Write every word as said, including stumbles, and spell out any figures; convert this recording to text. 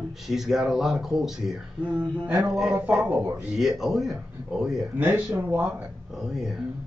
She's got a lot of quotes here. Mm-hmm. And a lot of followers. Yeah. Oh, yeah. Oh, yeah. Nationwide. Oh, yeah. Mm-hmm.